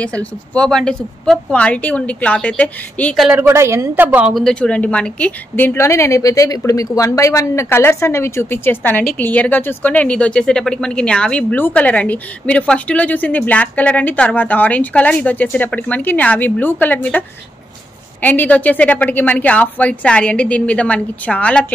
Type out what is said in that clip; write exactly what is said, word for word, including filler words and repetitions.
అసలు సూపర్ అంటే super quality ఉంది క్లాత్ అయితే. ఈ కలర్ కూడా ఎంత బాగుందో చూడండి మనకి. దీంట్లోనే నేను అయితే ఇప్పుడు మీకు one by one colours అనేవి చూపించేస్తానండి, క్లియర్ గా చూసుకోండి. అండ్ ఇది వచ్చేసేటప్పటికి మనకి navy blue colour అండి. మీరు ఫస్ట్ లో చూసింది బ్లాక్ కలర్ అండి, తర్వాత ఆరెంజ్ కలర్, ఇది వచ్చేసేటప్పటికి మనకి navy blue colour మీద. అండ్ ఇది వచ్చేసేటప్పటికి మనకి ఆఫ్ వైట్ శారీ అండి. దీని మీద మనకి చాలా.